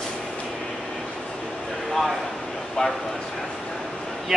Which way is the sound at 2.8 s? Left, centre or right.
Centre.